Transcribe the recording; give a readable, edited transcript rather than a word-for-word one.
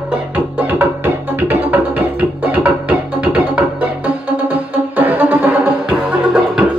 (no speech)